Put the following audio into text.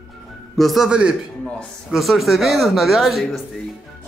Gostou, Felipe? Nossa. Gostou de ter vindo na viagem? Gostei, gostei.